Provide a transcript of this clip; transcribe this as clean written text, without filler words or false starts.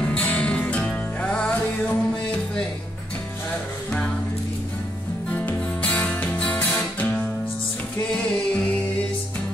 You're the only thing that around you need is a suitcase.